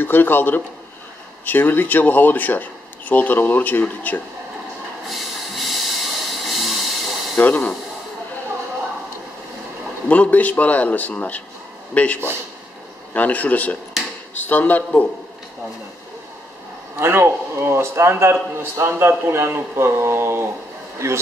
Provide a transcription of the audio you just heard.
Yukarı kaldırıp çevirdikçe bu hava düşer. Sol tarafa doğru çevirdikçe. Gördün mü? Bunu 5 bar ayarlasınlar. 5 bar. Yani şurası. Standart bu. სტანდარტ. ანუ სტანდარტული, ანუ.